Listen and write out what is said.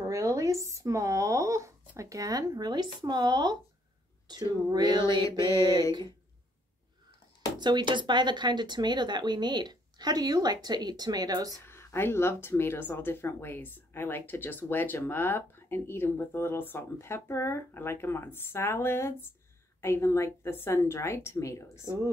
Really small, again, really small to really big. So we just buy the kind of tomato that we need. How do you like to eat tomatoes? I love tomatoes all different ways. I like to just wedge them up and eat them with a little salt and pepper. I like them on salads. I even like the sun-dried tomatoes. Ooh.